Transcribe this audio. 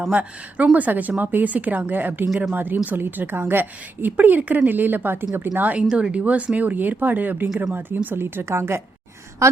ரொம்ப சகஜமாக பேசிக்கிறாங்க அப்படிங்கிற மாதிரியும் சொல்லிட்டு இருக்காங்க. இப்படி இருக்கிற நிலையில பார்த்தீங்க அப்படின்னா இந்த ஒரு டிவோர்ஸ்மே ஒரு ஏற்பாடு அப்படிங்கிற மாதிரியும் சொல்லிட்டு இருக்காங்க.